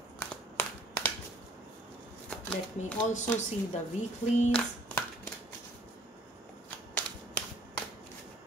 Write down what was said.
Let me also see the weeklies.